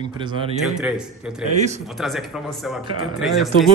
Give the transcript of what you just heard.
Empresário. Tenho três, tenho três. É isso? Vou trazer aqui pra você aqui. Tenho três. Eu tô